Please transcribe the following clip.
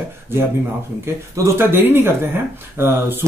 जय भीम नाम सुन के। तो दोस्तों देरी नहीं करते हैं।